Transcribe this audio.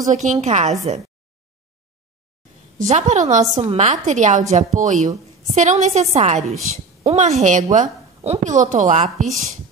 Aqui em casa. Já para o nosso material de apoio, serão necessários uma régua, um piloto lápis,